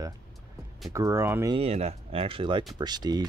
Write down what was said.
It grew on me, and I actually like the Prestige.